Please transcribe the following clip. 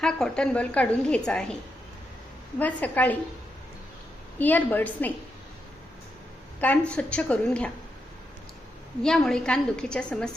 हा cotton ball काढून घ्यायचा आहे व सकाळी इयरबड्सने कान स्वच्छ करून घ्या. यामुळे कानदुखीच्या समस्या.